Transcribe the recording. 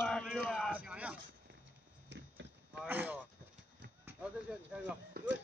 哎呀！哎呦，然后这些你看一个。